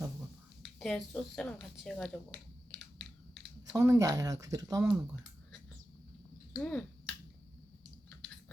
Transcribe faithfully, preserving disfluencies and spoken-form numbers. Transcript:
먹어봐. 밑에 소스랑 같이 해가지고 먹어볼게요. 섞는 게 아니라 그대로 떠먹는 거야. 음.